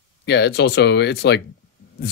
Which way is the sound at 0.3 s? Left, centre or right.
Left.